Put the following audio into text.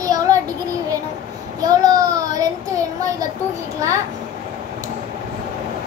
எவ்வளோ டிகிரி வேணும், எவ்வளோ லென்த்து வேணுமோ இதை தூக்கிக்கலாம்.